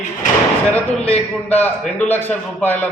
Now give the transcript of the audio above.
షరతులు లేకుండా 2 లక్షల రూపాయల.